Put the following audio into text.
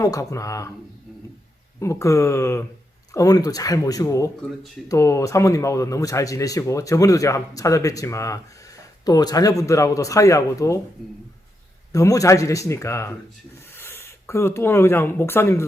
화목하구나. 뭐 그 어머님도 잘 모시고 그렇지. 또 사모님하고도 너무 잘 지내시고 저번에도 제가 한번 찾아뵀지만 또 자녀분들하고도 사이하고도 너무 잘 지내시니까 그렇지. 그리고 또 오늘 그냥 목사님들.